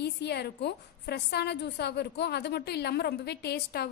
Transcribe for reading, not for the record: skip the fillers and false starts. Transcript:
ஈஸியாக இருக்கும், ஃப்ரெஷ்ஷான ஜூஸாகவும் இருக்கும். அது மட்டும் இல்லாமல் ரொம்பவே டேஸ்ட்டாகவும்.